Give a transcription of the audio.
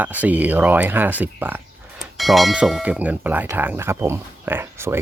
450 บาท พร้อมส่งเก็บเงินปลายทางนะครับผมสวย